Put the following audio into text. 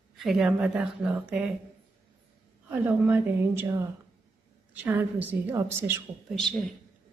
خیلی هم بد اخلاقه. حالا اومده اینجا چند روزی آبسش خوب بشه.